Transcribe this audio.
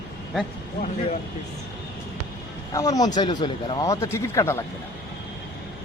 হ্যাঁ, আমার মন চাইলে চলে গেলাম, আমার তো টিকিট কাটা লাগবে না।